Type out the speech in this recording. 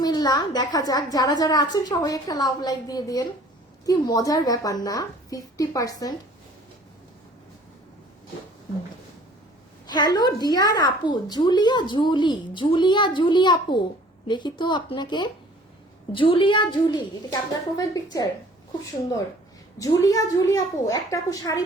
বিসমিল্লাহ, দেখা যাক। যারা যারা আছেন সবাই একটা লাভ লাইক দিয়ে দিন। কি মজার ব্যাপার না, 50%। হ্যালো ডিয়ার আপু, জুলিয়া জুলি, জুলিয়া জুলি আপু, দেখি তো আপনাকে। জুলিয়া জুলি, এটা কি আপনার প্রোফাইল পিকচার? খুব সুন্দর। জুলিয়া জুলি আপু, একটা আপু শাড়ি।